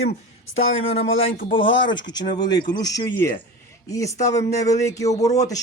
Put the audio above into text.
Ставимо на маленьку болгарочку чи на велику, ну що є. І ставимо невеликі обороти.